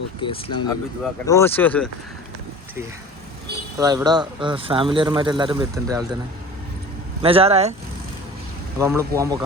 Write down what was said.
Okay, അസ്സലാമു അലൈക്കും. ഓ ശരി ശരി, ठीक. അതാ ഇവിടെ ഫാമിലിപരമായിട്ട് എല്ലാവരും വരുത്തുന്നുണ്ട് രാവിലെ തന്നെ. മേജാറായേ. അപ്പോൾ നമ്മൾ പോകാൻ പോക്കാം.